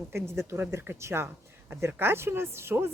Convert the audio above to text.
Кандидатура Деркача. А Деркач у нас що?